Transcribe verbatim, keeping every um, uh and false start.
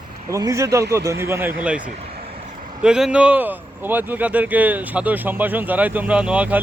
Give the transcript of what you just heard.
এবং নিজের দলকেও ধনী বানাই ফেলাইছে। তো এই জন্য ওবায়দুল কাদেরকে সাদর সম্ভাষণ। যারাই তোমরা নোয়াখালী।